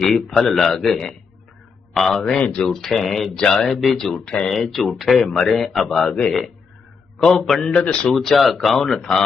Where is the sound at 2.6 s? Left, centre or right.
Centre.